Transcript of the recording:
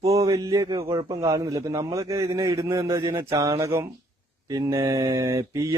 ഇപ്പോൾ വലിയ കുഴപ്പം കാണുന്നില്ല. ഇപ്പൊ നമ്മളൊക്കെ ഇതിനെ ഇടുന്നത് എന്താ വെച്ച് കഴിഞ്ഞാൽ ചാണകം, പിന്നെ.